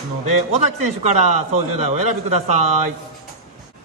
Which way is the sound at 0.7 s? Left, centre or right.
Right.